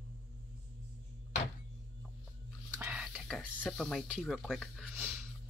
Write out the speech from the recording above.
Take a sip of my tea real quick.